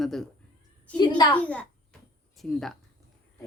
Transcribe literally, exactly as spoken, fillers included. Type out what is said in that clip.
ചിന്ത. ചിന്ത.